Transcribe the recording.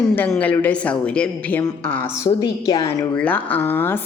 ങ്ങളുടെ സൗരഭ്യം ആസ്വദിക്കാനുള്ള.